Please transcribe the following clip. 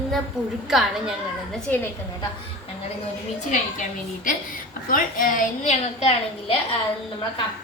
പുഴുക്കാണ് ഞങ്ങളിന്ന് ചെയ്തേക്കുന്നത് കേട്ടോ. ഞങ്ങളിന്ന് ഒരുമിച്ച് കഴിക്കാൻ വേണ്ടിയിട്ട്. അപ്പോൾ ഇന്ന് ഞങ്ങൾക്കാണെങ്കിൽ നമ്മളെ.